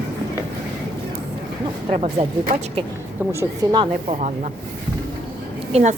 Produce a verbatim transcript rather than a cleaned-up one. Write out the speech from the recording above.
Ну, треба взяти дві пачки, тому що ціна непогана. І на.